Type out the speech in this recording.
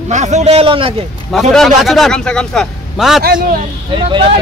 মাছ উঠে এলো নাকি? মাছ উঠান, মাছ উঠান, গামছা গামছা মাছ।